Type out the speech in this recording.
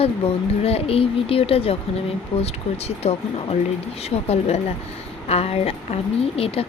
বন্ধুরা, এই ভিডিওটা যখন আমি পোস্ট করছি তখন অলরেডি সকালবেলা, আর আমি এটা